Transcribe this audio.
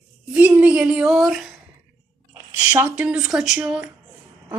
Win mi geliyor? Şah dümdüz kaçıyor.